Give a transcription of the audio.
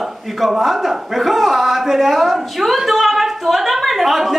І команда вихователя. Чудово, хто до мене? А для